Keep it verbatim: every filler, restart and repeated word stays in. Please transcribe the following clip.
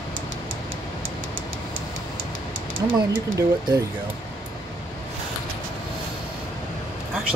Come on, you can do it. There you go. Actually,